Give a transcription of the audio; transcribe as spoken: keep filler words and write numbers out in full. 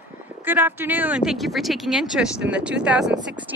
Good afternoon. Thank you for taking interest in the two thousand sixteen.